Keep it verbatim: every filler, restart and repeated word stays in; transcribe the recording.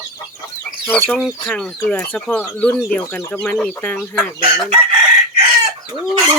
เราต้องขังเกลือเฉพาะรุ่นเดียวกันกับมันนี่ต่างหากแบบนั้น โอ้บ่